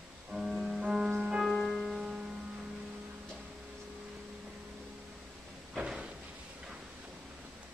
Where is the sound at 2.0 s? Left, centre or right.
Centre.